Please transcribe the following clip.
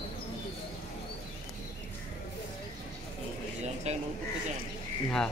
হ্যাঁ।